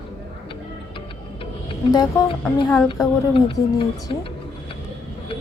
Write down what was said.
দেখো আমি হালকা করে ভেজে নিয়েছি।